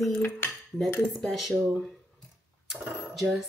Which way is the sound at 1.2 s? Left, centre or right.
Centre.